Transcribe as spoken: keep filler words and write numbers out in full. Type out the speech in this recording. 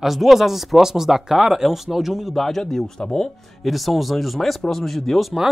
As duas asas próximas da cara é um sinal de humildade a Deus, tá bom? Eles são os anjos mais próximos de Deus, mas